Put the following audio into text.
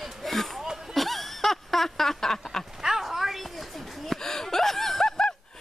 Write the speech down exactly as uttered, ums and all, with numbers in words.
How hard is it to get?